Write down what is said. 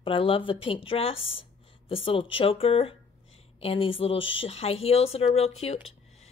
But I love the pink dress, this little choker, and these little high heels that are real cute.